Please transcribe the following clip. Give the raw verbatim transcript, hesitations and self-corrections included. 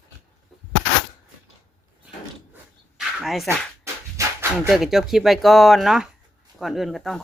ไปซะ น้องเตอร์ก็จบคลิปไปก่อนเนาะ ก่อนอื่นก็ต้อง